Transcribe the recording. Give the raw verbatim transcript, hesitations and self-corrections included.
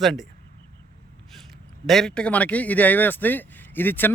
అండి. డైరెక్ట్గా మనకి ఇది హైవే వస్తుంది. ఇది చిన్న.